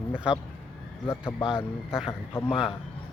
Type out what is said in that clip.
ไหมครับ รัฐบาลทหารพม่า